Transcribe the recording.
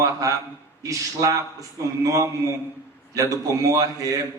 Йшла в основному для допомоги.